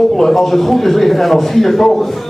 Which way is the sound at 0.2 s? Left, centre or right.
Centre.